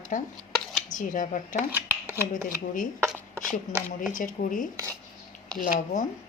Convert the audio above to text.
জিরা বাটা, হলুদের গুঁড়ি, শুকনো মরিচের গুঁড়ি, লবণ।